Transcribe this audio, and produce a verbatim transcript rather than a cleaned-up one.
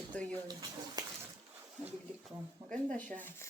Ito yun. Nabili ko. Maganda siya.